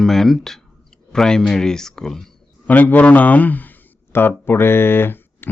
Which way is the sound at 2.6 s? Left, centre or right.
Left.